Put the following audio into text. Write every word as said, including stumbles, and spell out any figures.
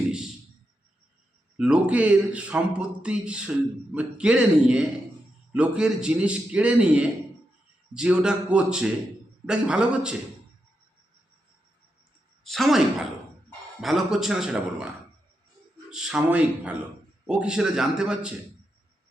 জিনিস লোকের সম্পত্তি কেড়ে নিয়ে, লোকের জিনিস কেড়ে নিয়ে যে ওটা করছে, ওটা কি ভালো করছে? সাময়িক ভালো, ভালো করছে না সেটা বলবো না, সাময়িক ভালো। ও কি সেটা জানতে পারছে?